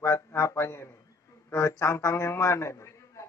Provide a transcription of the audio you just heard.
Apanya ini? Ke cangkang yang mana ini?